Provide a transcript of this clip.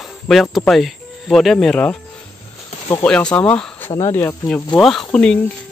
Banyak tupai. Buah dia merah. Pokok yang sama, sana dia punya buah kuning.